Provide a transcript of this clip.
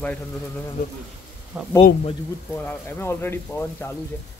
ભાઈ, ઠંડો ઠંડો ઠંડો. હા, બહુ મજબૂત પવન આવે. એમે ઓલરેડી પવન ચાલુ છે.